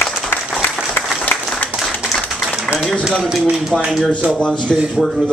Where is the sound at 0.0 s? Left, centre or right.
Left.